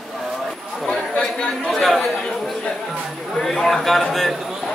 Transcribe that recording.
നമസ്കാരം. ഈ ഓണക്കാലത്ത്.